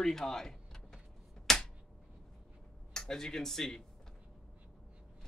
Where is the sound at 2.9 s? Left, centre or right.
Centre.